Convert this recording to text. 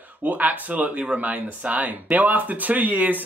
will absolutely remain the same. Now, after 2 years